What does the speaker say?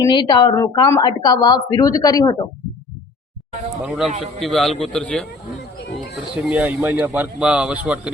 ટાવરનું કામ અટકાવવા વિરોધ કર્યો હતો. મારું નામ શક્તિભાઈ આલગોતર છે. હું તરસમિયા હિમાલયા પાર્કમાં વસવાટ કરી.